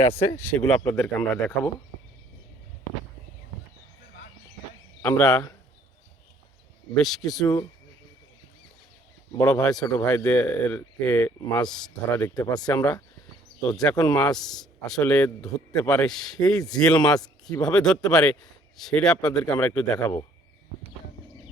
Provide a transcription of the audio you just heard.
আছে, সেগুলো আপনাদেরকে আমরা দেখাবো। আমরা বেশ কিছু বড় ভাই ছোট ভাইদেরকে মাছ ধরা দেখতে পাচ্ছি আমরা। তো যখন মাছ আসলে ধরতে পারে, সেই জিয়েল মাছ কিভাবে ধরতে পারে সেটা আপনাদেরকে আমরা একটু দেখাবো।